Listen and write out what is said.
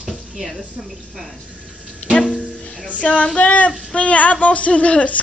Yeah, this is gonna be fun. Yep. So I'm gonna bring out most of the